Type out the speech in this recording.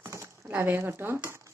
நல்லா வேகட்டும்.